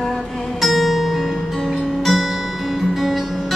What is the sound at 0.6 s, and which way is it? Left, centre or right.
Music, centre.